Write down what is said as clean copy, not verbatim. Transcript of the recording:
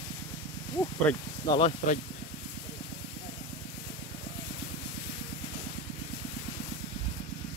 អូព្រិចដល់ហើយព្រិច។